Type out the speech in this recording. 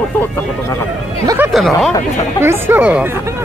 通ったことなかった。なかったの？嘘。